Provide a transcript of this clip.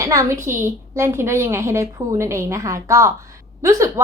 นะนำวิธีเล่น Tinder ยังไงให้ได้ผู้นั่นเองนะคะ ก็รู้สึกว่า